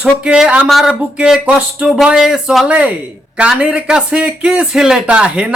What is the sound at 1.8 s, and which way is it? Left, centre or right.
Speech, centre.